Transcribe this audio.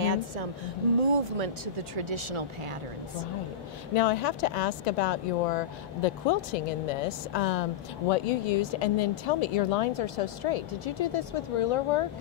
Add some movement to the traditional patterns. Right. Now I have to ask about the quilting in this, what you used, and then tell me, your lines are so straight. Did you do this with ruler work?